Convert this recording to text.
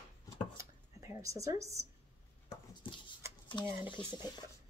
A pair of scissors and a piece of paper.